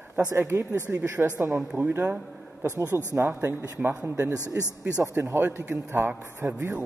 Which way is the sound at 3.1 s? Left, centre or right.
Right.